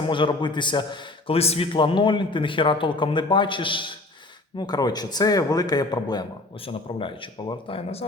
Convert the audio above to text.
Може робитися, коли світла ноль, ти ніхера толком не бачиш. Ну, коротше, це велика є проблема. Ось я направляючи повертаю назад.